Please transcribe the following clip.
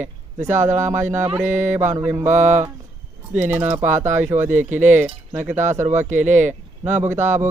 जशा जळा माझी न बुडे भानुबिंब. तेने न पाहता विश्व देखिले, न कृता सर्व केले, न भुगता.